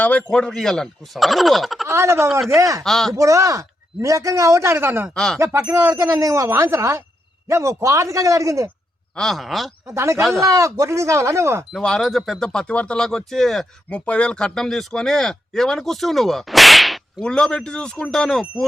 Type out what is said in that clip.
50 కోట్లకి ఇవ్వాలనుకుస్తావా నువ్వు? ఆలే బాబాది. ఇప్పుడు మీ అక్క కాబట్టి అడుగుతాను. ఏ పక్కన అడిగితే నన్ను వాంచరా? ఏ కోటిగా కదా అడిగింది. ఆహా. దానికల్లా గొడ్లు కావాలా నువ్వు? నువ్వు ఆ రోజు పెద్ద పతివర్తలాగా వచ్చి 30,000 కట్నం తీసుకొని ఏమనుకుస్తావు నువ్వు? పూల్లో పెట్టి చూసుకుంటాను.